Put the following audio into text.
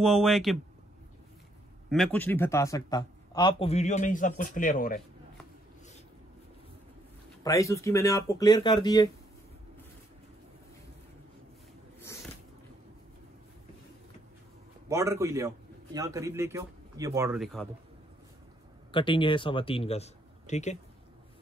हुआ है कि मैं कुछ नहीं बता सकता आपको, वीडियो में ही सब कुछ क्लियर हो रहा है। प्राइस उसकी मैंने आपको क्लियर कर दी है। बॉर्डर को ही ले आओ, यहां करीब लेके आओ, ये बॉर्डर दिखा दो। कटिंग है 3.25 गज, ठीक है।